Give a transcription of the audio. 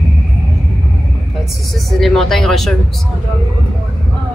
Ça, c'est les montagnes rocheuses.